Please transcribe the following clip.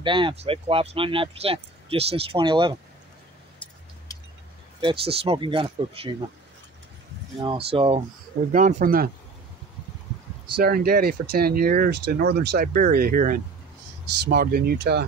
Dams. They've collapsed 99% just since 2011. That's the smoking gun of Fukushima. You know, so we've gone from the Serengeti for 10 years to northern Siberia here in Smogden, Utah.